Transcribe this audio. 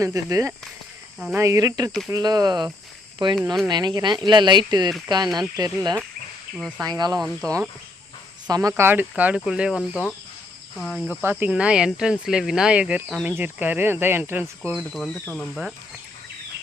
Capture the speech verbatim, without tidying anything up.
இருந்தது. ஆனால் இருட்டுறதுக்குள்ளே போயிடணும்னு நினைக்கிறேன். இல்லை லைட்டு இருக்கா என்னன்னு தெரில. சாயங்காலம் வந்தோம். செம காடு, காடுக்குள்ளே வந்தோம். இங்கே பார்த்தீங்கன்னா என்ட்ரன்ஸில் விநாயகர் அமைஞ்சிருக்காரு. அதான் என்ட்ரன்ஸ். கோவிலுக்கு வந்துட்டோம் நம்ம.